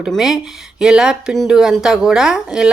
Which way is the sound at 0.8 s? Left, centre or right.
Centre.